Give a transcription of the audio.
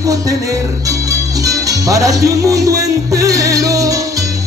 Tener para ti un mundo entero.